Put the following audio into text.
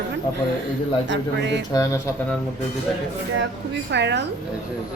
তারপরে এই যে লাইট ওয়েটের মধ্যে 6 আনা 7 আনার মধ্যে এই যে দেখেন, এটা খুবই ভাইরাল। এই যে।